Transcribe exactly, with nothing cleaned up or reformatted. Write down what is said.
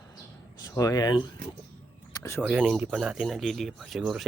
So ayan. So ayan, hindi pa natin nalilipat. Siguro sa